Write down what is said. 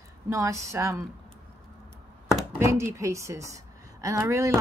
Nice bendy pieces. And I really